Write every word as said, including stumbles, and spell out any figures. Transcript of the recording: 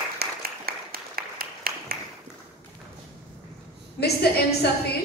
Mister M. Safir.